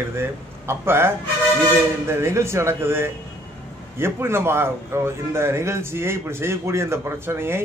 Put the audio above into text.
அப்போ இது இந்த நிகழ்ச்சி நடக்குது, எப்படி நம்ம இந்த நிகழ்ச்சியை இப்படி செய்யக்கூடிய இந்த பிரச்சனையை.